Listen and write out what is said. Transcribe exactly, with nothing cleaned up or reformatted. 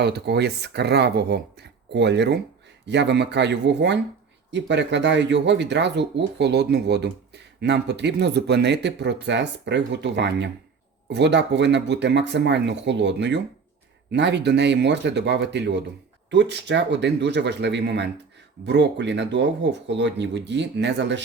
Такого яскравого кольору. Я вимикаю вогонь і перекладаю його відразу у холодну воду. Нам потрібно зупинити процес приготування. Вода повинна бути максимально холодною, навіть до неї можете додати льоду. Тут ще один дуже важливий момент. Брокколі надовго в холодній воді не залишайте.